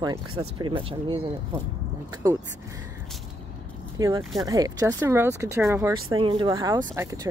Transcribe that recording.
Point, because that's pretty much I'm using it for my coats. If you look down, hey, if Justin Rhodes could turn a horse thing into a house, I could turn.